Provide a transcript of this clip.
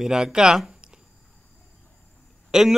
Mira acá. El